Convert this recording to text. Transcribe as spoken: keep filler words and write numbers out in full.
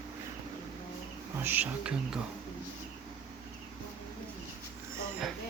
Nó sao cơn go.